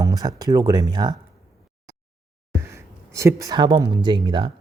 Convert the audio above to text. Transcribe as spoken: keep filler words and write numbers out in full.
사 킬로그램이야. 십사 번 문제입니다.